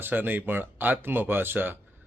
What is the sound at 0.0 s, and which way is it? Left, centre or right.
Speech, right.